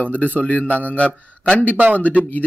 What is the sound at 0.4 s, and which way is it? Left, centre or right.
A man's voice, left.